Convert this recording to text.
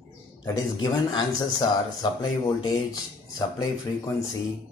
That is, given answers are supply voltage, supply frequency,